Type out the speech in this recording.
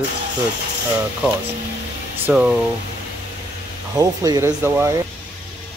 Could cause. So hopefully it is the wire.